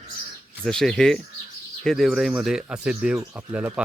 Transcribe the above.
जसे हे हे देवराईमध्ये असे देव आपल्याला.